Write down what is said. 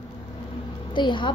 तर ह्या.